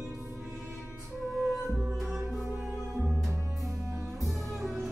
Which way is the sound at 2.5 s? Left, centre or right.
Right.